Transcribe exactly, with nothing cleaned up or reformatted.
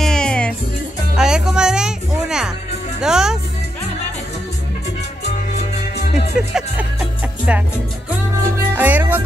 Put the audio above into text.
A ver, comadre. Una, dos. A ver, guapa.